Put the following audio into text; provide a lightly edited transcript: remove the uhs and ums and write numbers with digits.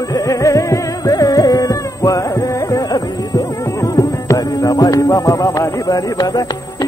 దేవేన వరవిదం. హరి మ రి ప మ ప మ ని ప ని ప.